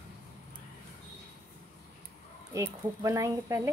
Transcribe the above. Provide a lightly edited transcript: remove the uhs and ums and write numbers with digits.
एक हुक बनाएंगे पहले।